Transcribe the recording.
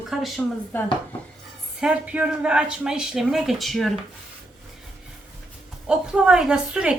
Karışımımızdan serpiyorum ve açma işlemine geçiyorum. Oklavayla sürekli.